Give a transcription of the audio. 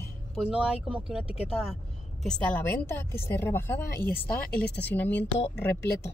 Pues no hay como que una etiqueta que esté a la venta, que esté rebajada, y está el estacionamiento repleto.